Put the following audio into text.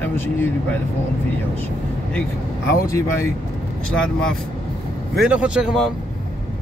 En we zien jullie bij de volgende video's. Ik hou het hierbij. Ik sluit hem af. Wil je nog wat zeggen, man?